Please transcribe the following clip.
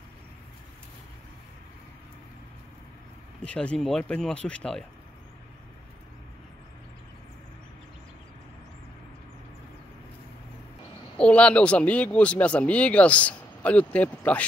Deixar eles ir embora para não assustar, olha. Olá, meus amigos, minhas amigas. Olha o tempo tá